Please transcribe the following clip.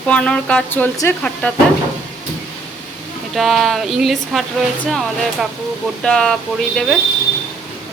পড়ানোর কাজ চলছে খাটটাতে। এটা ইংলিশ খাট রয়েছে, আমাদের কাকু বোর্ডটা পরিয়ে দেবে।